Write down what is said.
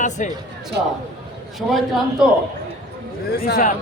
আছে। আচ্ছা, সবাই ক্লান্ত?